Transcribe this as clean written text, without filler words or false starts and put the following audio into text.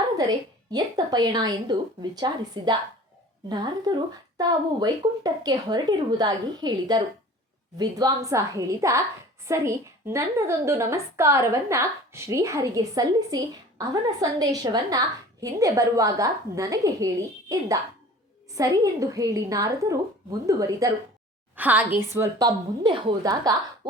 ನಾರದರೆ, ಎತ್ತ ಪಯಣ ಎಂದು ವಿಚಾರಿಸಿದ. ನಾರದರು ತಾವು ವೈಕುಂಠಕ್ಕೆ ಹೊರಟಿರುವುದಾಗಿ ಹೇಳಿದರು. ವಿದ್ವಾಂಸ ಹೇಳಿದ, ಸರಿ, ನನ್ನದೊಂದು ನಮಸ್ಕಾರವನ್ನ ಶ್ರೀಹರಿಗೆ ಸಲ್ಲಿಸಿ ಅವನ ಸಂದೇಶವನ್ನ ಹಿಂದೆ ಬರುವಾಗ ನನಗೆ ಹೇಳಿ ಎಂದ. ಸರಿ ಎಂದು ಹೇಳಿ ನಾರದರು ಮುಂದುವರಿದರು. ಹಾಗೆ ಸ್ವಲ್ಪ ಮುಂದೆ ಹೋದಾಗ.